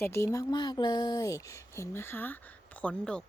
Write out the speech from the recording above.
จะดีมากๆเลย เห็นไหมคะ ผลดก